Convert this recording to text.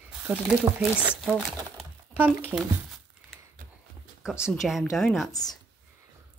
Got a little piece of pumpkin. Got some jam donuts.